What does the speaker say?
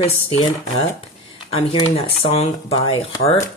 Stand Up. I'm hearing that song by Heart.